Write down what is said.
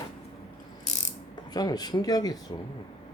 포장을 신기하게 했어.